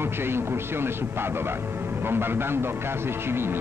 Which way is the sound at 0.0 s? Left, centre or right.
Right.